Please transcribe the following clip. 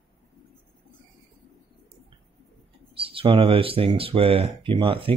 It's one of those things where you might think,